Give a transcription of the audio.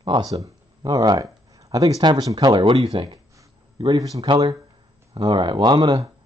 Awesome. All right. I think it's time for some color. What do you think? You ready for some color? All right. Well, I'm going to